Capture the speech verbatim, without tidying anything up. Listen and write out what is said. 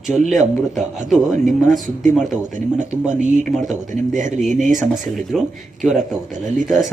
ಜೊಲ್ಲೆ ಅಮೃತ ಅದು ನಿಮ್ಮನ್ನು ಶುದ್ಧಿ ಮಾಡ್ತಾ ಹೋಗುತ್ತೆ, ನಿಮ್ಮನ್ನು ತುಂಬ ನೀಟ್ ಮಾಡ್ತಾ ಹೋಗುತ್ತೆ. ನಿಮ್ಮ ದೇಹದಲ್ಲಿ ಏನೇ ಸಮಸ್ಯೆಗಳಿದ್ರು ಕ್ಯೂರ್ ಆಗ್ತಾ ಹೋಗುತ್ತೆ. ಲಲಿತಾ.